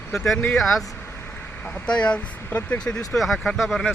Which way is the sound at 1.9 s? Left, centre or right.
Centre.